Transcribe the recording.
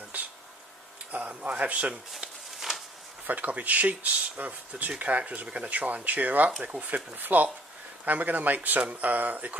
I have some photocopied sheets of the two characters we're going to try and cheer up. They're called Flip and Flop, and we're going to make some equivalent.